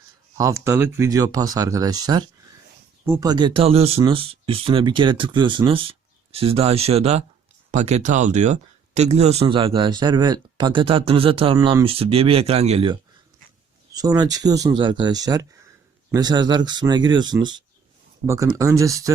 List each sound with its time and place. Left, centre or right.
0.3 s speech: centre